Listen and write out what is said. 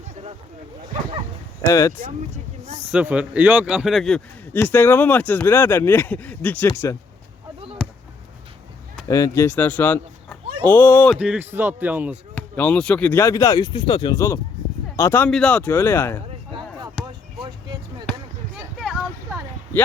Evet. Sıfır. Yok amına koyayım. Instagram'ı mı açacağız birader? Niye dikeceksin? Evet gençler şu an. Oo, deliksiz attı yalnız. Yalnız çok iyi. Gel bir daha üst üste atıyorsunuz oğlum. Atan bir daha atıyor öyle yani. Boş boş geçmiyor değil mi kimse? Bekle 6 tane.